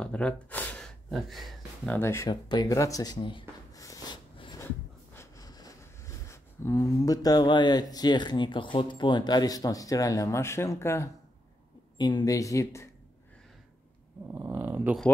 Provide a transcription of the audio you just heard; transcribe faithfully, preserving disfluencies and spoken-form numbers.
Квадрат. Так, надо еще поиграться с ней. Бытовая техника, Hotpoint, Ariston, стиральная машинка, Индезит, духовка.